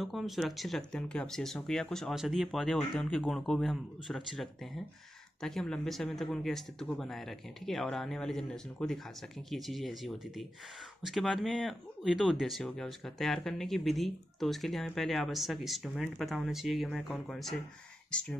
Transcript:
को हम सुरक्षित रखते हैं उनके अवशेषों को, या कुछ औषधीय पौधे होते हैं उनके गुण को भी हम सुरक्षित रखते हैं ताकि हम लंबे समय तक उनके अस्तित्व को बनाए रखें, ठीक है, और आने वाले जनरेशन को दिखा सकें कि ये चीज़ें ऐसी होती थी। उसके बाद में ये तो उद्देश्य हो गया उसका। तैयार करने की विधि, तो उसके लिए हमें पहले आवश्यक इंस्ट्रूमेंट पता होना चाहिए कि हमें कौन कौन से इंस्ट्रूमेंट।